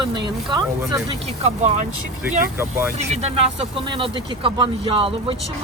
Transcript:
Оленинка, це Оленинка. дикий кабанчик є. Дикий кабанчик. Три вида м'яса: конина, дикий кабан, яловичина.